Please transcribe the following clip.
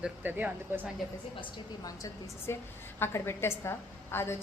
దొరుకుతుంది. అందుకోసం అని చెప్పేసి ఫస్ట్ అయితే ఈ మంచం తీసేసి అక్కడ పెట్టేస్తా. అది.